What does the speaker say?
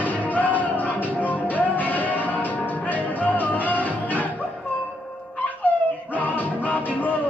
Rock, rock and roll.